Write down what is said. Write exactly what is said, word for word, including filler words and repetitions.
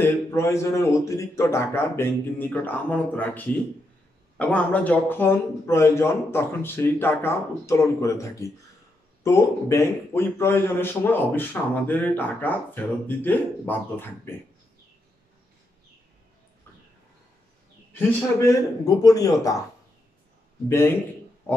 প্রয়োজনের অতিরিক্ত টাকা ব্যাংকের নিকট আমানত রাখি এবং আমরা যখন প্রয়োজন তখন সেই টাকা উত্তোলন করে থাকি, তো ব্যাংক ওই প্রয়োজনের সময় অবশ্য আমাদের টাকা ফেরত দিতে বাধ্য থাকবে। হিসাবের গোপনীয়তা, ব্যাংক।